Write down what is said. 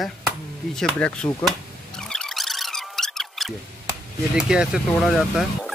पीछे brake shoe का। ये देखिए ऐसे तोड़ा जाता है।